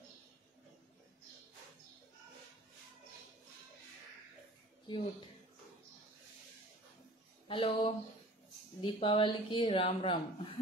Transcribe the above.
Cute. Hello, దీపావళికి రామ్ రామ్.